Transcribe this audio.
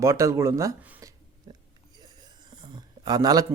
ಬಾಟಲ್ಗಳನ್ನು ಆ ನಾಲ್ಕು.